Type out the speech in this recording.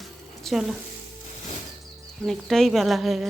চলো, অনেকটাই বেলা হয়ে গেছে।